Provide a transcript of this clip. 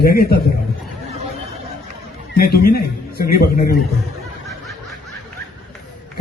घेतात जरा. नाही, तुम्ही नाही, सगळी बघणारी लोक.